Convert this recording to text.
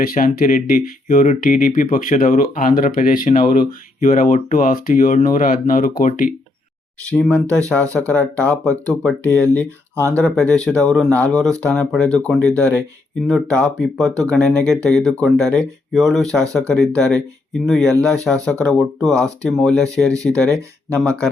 ಪ್ರಶಾಂತಿ ರೆಡ್ಡಿ. ಇವರು ಟಿಡಿಪಿ ಪಕ್ಷದವರು, ಆಂಧ್ರಪ್ರದೇಶದವರು. ಇವರ ಒಟ್ಟು ಆಸ್ತಿ 716 ಕೋಟಿ. ಶ್ರೀಮಂತ ಶಾಸಕರ ಟಾಪ್ 10 ಪಟ್ಟಿಯಲ್ಲಿ ಆಂಧ್ರಪ್ರದೇಶದವರು ನಾಲ್ವರು ಸ್ಥಾನ ಪಡೆದುಕೊಂಡಿದ್ದಾರೆ. ಇನ್ನು ಟಾಪ್ 20 ಗಣನೆಗೆ ತೆಗೆದುಕೊಂಡರೆ ಏಳು ಶಾಸಕರಿದ್ದಾರೆ. ಇನ್ನು ಎಲ್ಲ ಶಾಸಕರ ಒಟ್ಟು ಆಸ್ತಿ ಮೌಲ್ಯ ಸೇರಿಸಿದರೆ ನಮ್ಮ.